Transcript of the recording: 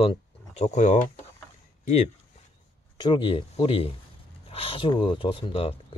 좋고요. 잎, 줄기, 뿌리 아주 좋습니다.